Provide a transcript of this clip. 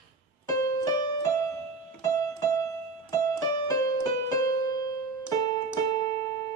(no speech)